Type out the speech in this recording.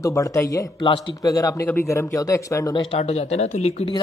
तो बढ़ता ही है। प्लास्टिक पे अगर आपने कभी गर्म किया हो तो एक्सपेंड होना स्टार्ट हो जाता है ना, तो लिक्विड के।